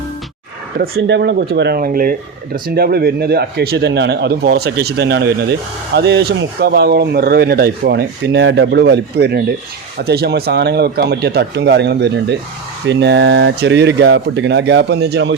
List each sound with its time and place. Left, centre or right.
0.8 s speech: right